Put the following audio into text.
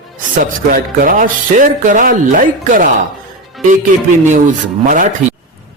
Subscribe करा, share करा, like करा. AKP news Marathi.